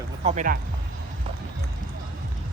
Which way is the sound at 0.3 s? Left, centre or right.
Right.